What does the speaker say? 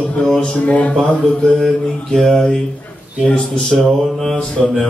Ο Θεός ημών πάντοτε, νυν και αεί και εις τους αιώνας των αιώνων.